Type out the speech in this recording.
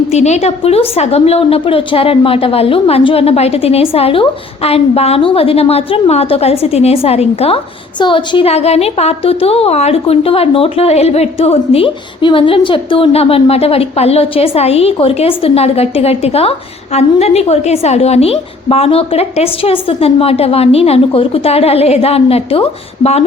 తినేటప్పుడు సగంలో ఉన్నప్పుడు వచ్చారనమాట వాళ్ళు. మంజు అన్న బయట తినేశాడు అండ్ భాను వదిన మాత్రం మాతో కలిసి తినేశారు ఇంకా. సో వచ్చి రాగానే పార్థుతో ఆడుకుంటూ వాడి నోట్లో వేలు పెడుతూ ఉంది. మేమందరం చెప్తూ ఉన్నామన్నమాట, వాడికి పళ్ళు వచ్చేసాయి, కొరికేస్తున్నాడు గట్టి గట్టిగా, అందరినీ కొరికేశాడు అని. భాను అక్కడ టెస్ట్ చేస్తుందన్నమాట వాడిని, నన్ను కొరుకుతాడా లేదా అన్నట్టు. భాను.